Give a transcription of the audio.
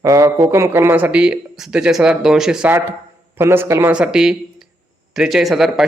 कोकम कलमांसाठी 47,260, फणस कलमांसाठी 43,500.